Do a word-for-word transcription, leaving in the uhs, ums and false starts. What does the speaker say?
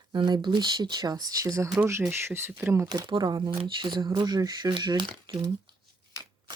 На найближчий час. Чи загрожує щось отримати поранення, чи загрожує щось життю?